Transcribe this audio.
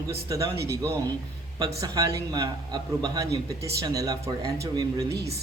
Gusto daw ni Digong, pag sakaling maaprubahan yung petition nila for interim release.